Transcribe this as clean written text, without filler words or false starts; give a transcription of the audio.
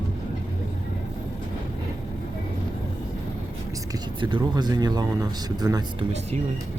І скільки ця дорога зайняла у нас? У 12 ми сіли.